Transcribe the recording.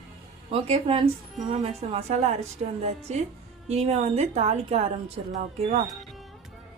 Okay friends, நம்ம மசாலா அரைச்சிட்டு வந்தாச்சு. இனிமேல் வந்து தாளிக்க ஆரம்பிச்சிடலாம். ஓகேவா?